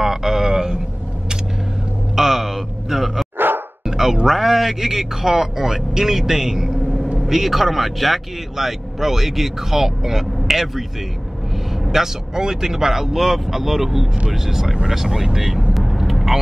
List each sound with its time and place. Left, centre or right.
0.0 s a sound: centre
2.1 s a sound: centre
3.3 s music: right
3.8 s speech: centre
11.8 s speech: centre
15.7 s vehicle: centre